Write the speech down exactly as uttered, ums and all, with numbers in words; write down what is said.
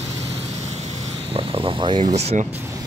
Bakalım hayırlısı.